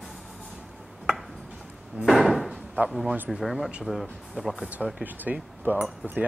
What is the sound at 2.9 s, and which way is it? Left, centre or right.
Speech, centre.